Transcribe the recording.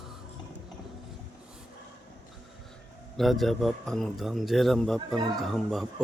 રાજા બાપાનું ધામ, જયરામ બાપાનું ધામ બાપુ.